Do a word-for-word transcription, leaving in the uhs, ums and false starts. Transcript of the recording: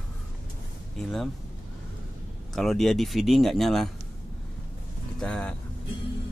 Film. Kalau dia D V D nggak nyala. Kita.